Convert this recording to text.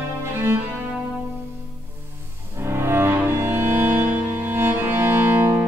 (no speech)